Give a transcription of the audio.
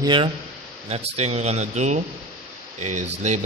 Here, next thing we're gonna do is label.